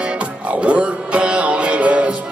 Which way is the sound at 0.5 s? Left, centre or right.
Right.